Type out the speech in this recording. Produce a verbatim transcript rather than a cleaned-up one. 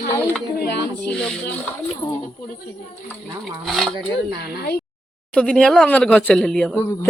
গ্রাম kilogram হয় না, যেটা পড়েছে যে। এতদিন হলো আমার ঘর চলে এলি আবার।